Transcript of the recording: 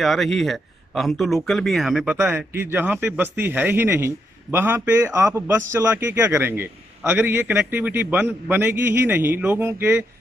आ रही है। हम तो लोकल भी हैं, हमें पता है कि जहाँ पे बस्ती है ही नहीं वहाँ पे आप बस चला के क्या करेंगे। अगर ये कनेक्टिविटी बनेगी ही नहीं, लोगों के।